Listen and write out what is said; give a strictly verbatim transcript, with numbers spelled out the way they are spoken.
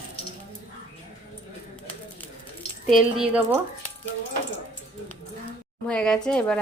তেল দিয়ে দেবো। হয়ে গেছে, এবার।